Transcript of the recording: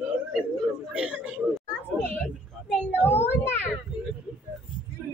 Melone.